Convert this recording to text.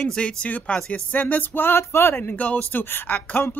It to pass. He sent this word forth and goes to accomplish.